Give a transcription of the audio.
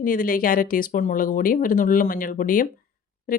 ഇനി ഇതിലേക്ക് 1/2 ടീസ്പൂൺ മുളക് പൊടിയും ഒരു നുള്ളു മഞ്ഞൾപ്പൊടിയും ഒരു